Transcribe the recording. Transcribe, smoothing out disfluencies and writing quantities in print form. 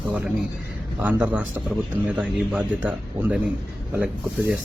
కావాలని ఆంధ్ర రాష్ట్ర ప్రభుత్వం మీద ఈ బాధ్యత ఉందని వాళ్ళకి గుర్తు చేస్తారు.